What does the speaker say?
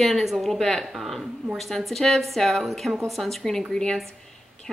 Skin is a little bit more sensitive, so the chemical sunscreen ingredients can